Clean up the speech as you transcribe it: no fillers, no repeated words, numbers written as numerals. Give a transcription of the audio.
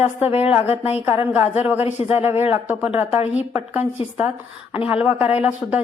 जास्त वेळ लागत नाही, कारण गाजर वगैरे शिजायला वेळ लागतो, पण रताळ ही पटकन शिजतात आणि हलवा करायला सुद्धा.